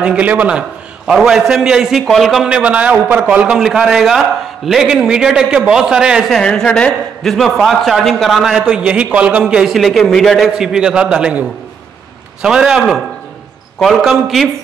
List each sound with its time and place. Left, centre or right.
0.0 s a man's voice: centre
2.4 s a man's voice: centre
3.3 s a man's voice: centre
6.3 s a man's voice: centre